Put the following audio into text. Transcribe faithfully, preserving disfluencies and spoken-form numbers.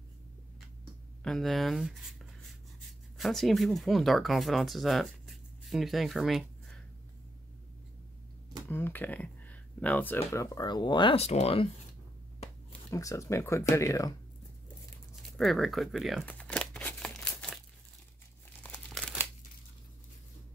And then, I haven't seen people pulling Dark Confidants. Is that a new thing for me? Okay. Now let's open up our last one. Looks like it's been a quick video. Very, very quick video.